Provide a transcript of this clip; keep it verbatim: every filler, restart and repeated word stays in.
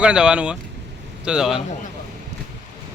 કોણ જવાનું હોય તો જવાનું.